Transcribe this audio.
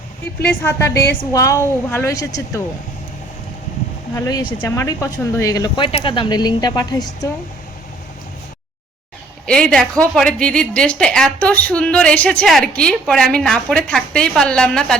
Sleeveless হাতা dress, wow ভালো এসেছে তো, ভালোই এসেছে, আমারই পছন্দ হয়ে গেল। কয় টাকা দাম রে? লিঙ্কটা পাঠাইস তো। এই দেখো, পরে দিদির ড্রেসটা এত সুন্দর এসেছে আর কি, পরে আমি না পরে থাকতেই পারলাম না, তার।